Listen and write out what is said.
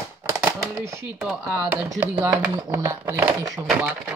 Sono riuscito ad aggiudicarmi una PlayStation 4.